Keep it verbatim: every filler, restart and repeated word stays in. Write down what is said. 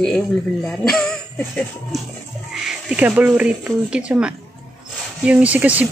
Bel-belan. tiga puluh ribu iki cuma yang ngisi.